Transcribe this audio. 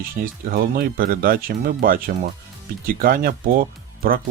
Головної передачі ми бачимо підтікання по.